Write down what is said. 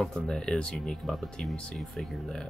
Something that is unique about the TVC figure that